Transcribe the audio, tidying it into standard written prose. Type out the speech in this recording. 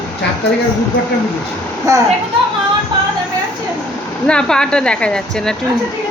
4 তারিখ আর বুধবারটা মিলেছে। হ্যাঁ। দেখো তো মা, আমার পা দেখা যাচ্ছে? না, পাটা দেখা যাচ্ছে না।